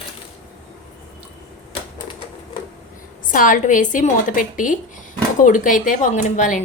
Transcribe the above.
Salt వేసి మూత పెట్టి ఒక ఉడుకైతే పొంగనివ్వాలండి.